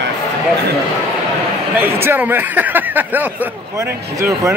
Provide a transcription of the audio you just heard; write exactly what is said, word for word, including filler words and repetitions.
Hey, gentlemen. Recording? Is it recording?